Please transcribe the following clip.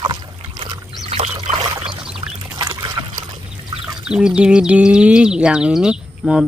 Widih, widih, yang ini mobil.